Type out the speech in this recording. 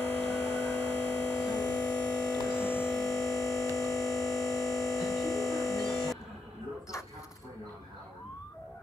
Have you ever met You're not counseling on Howard.